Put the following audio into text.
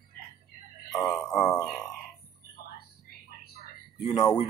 You know, we